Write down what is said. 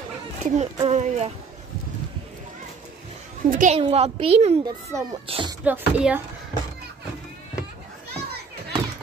Yeah. I'm getting a lot of bean under so much stuff here.